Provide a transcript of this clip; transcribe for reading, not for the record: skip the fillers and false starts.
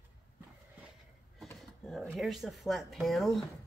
So here's the flat panel.